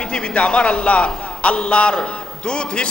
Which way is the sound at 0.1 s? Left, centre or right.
Left.